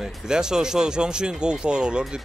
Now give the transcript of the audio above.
Bizä şoň üçin gowy soraglar diýip.